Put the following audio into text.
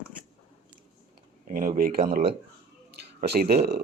എങ്ങനെ ഉപയോഗിക്കാന്നുള്ളത്. പക്ഷേ ഇത്